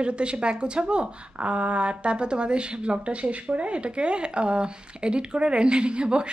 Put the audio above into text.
ফেরত এসে ব্যাগ গোছাবো, আর তারপর তোমাদের ব্লগটা শেষ করে এটাকে এডিট করে রেন্ডারিংয়ে বস।